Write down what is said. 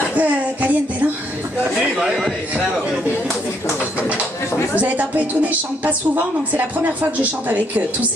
Caliente, non? Vous êtes un peu étonnés, je chante pas souvent, donc c'est la première fois que je chante avec tous.